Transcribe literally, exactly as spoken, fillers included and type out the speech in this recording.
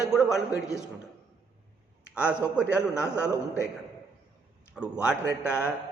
కూడా వాళ్ళు వేడి చేసుకుంటారు. ఆ సౌకర్యాలు నాసాలో ఉంటాయి. ఇక్కడ ఇప్పుడు వాటర్ ఎట్టా?